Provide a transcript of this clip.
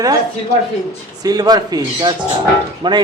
Silver finch. Silver finch, আচ্ছা, মানে।